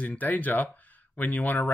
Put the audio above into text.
In danger when you want to